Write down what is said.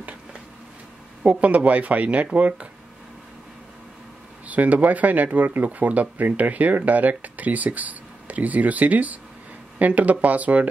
Open the Wi-Fi network. So in the Wi-Fi network, look for the printer here, Direct 3630 series. Enter the password.